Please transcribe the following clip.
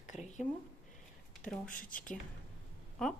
Криємо трошечки. Оп.